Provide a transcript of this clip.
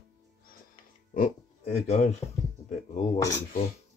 Oh, here goes. The bit we're all waiting for.